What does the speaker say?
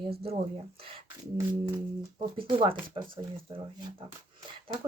Здоров'я, попіклуватись про своє здоров'я. Так. Також.